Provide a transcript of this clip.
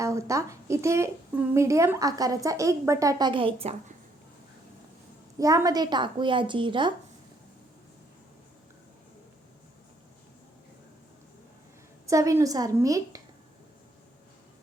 होता. इथे मीडियम आकाराचा एक बटाटा घ्यायचा. यामध्ये टाकूया जिरं, चवीनुसार मीठ.